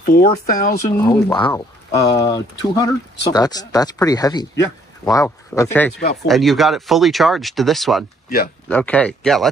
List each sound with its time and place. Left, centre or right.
0.2 s speech: centre
0.8 s speech: centre